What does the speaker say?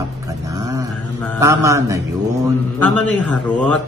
Ka na. Tama. Tama na yun. Tama na yung harot.